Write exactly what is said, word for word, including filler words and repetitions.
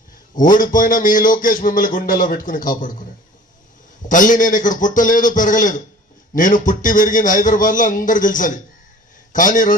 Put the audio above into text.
ఓడిపోయినా మీ లోకేష్ మిమ్మల్ని గుండెల్లో పెట్టుకుని కాపాడుకున్నాడు. తల్లి, నేను ఇక్కడ పుట్టలేదు, పెరగలేదు. నేను పుట్టి పెరిగింది హైదరాబాద్లో, అందరు తెలుసు అది. కానీ.